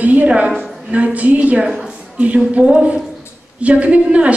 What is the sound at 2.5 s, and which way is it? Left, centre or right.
A man's voice, right.